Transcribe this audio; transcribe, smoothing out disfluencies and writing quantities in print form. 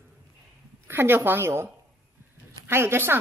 看这黄油，还有这上。